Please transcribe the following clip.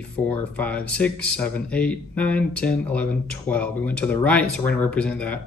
4, 5, 6, 7, 8, 9, 10, 11, 12. We went to the right, so we're going to represent that.